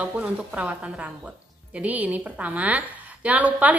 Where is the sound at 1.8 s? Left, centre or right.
Right.